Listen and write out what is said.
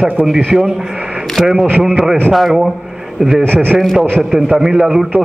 Condición, traemos un rezago de 60 o 70 mil adultos.